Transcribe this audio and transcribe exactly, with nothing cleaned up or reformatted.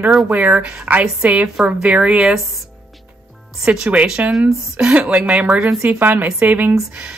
Where I save for various situations, like my emergency fund, my savings.